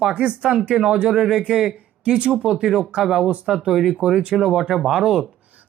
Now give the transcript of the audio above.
পাকিস্তানকে নজরে রেখে কিছু প্রতিরক্ষা ব্যবস্থা তৈরি করেছিল বটে ভারত।